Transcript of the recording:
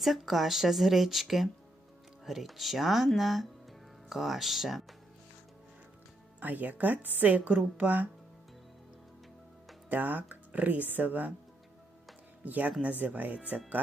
Каша з гречки? Гречана каша. А яка це крупа? Так, рисова. Як називається каша?